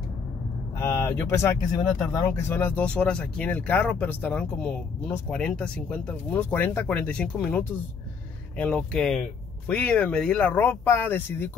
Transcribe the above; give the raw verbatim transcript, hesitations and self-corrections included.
Uh, yo pensaba que se iban a tardar aunque sea unas dos horas aquí en el carro, pero tardaron como unos cuarenta, cincuenta, unos cuarenta, cuarenta y cinco minutos en lo que fui, me medí la ropa, decidí.